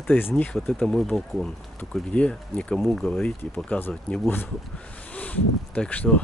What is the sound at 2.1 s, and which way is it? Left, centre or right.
Speech, centre.